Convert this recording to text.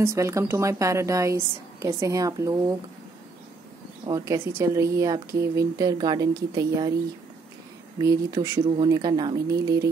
Welcome to my paradise. कैसे हैं आप लोग और कैसी चल रही है आपके विंटर गार्डन की तैयारी? मेरी तो शुरू होने का नाम ही नहीं ले रही।